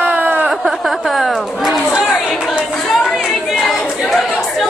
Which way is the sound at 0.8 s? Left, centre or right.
Centre.